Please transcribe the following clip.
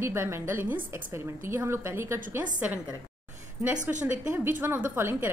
By Mendel in his experiment. तो ये हम लोग पहले ही कर चुके हैं, 7 correct. Next question देखते हैं, which one of the following.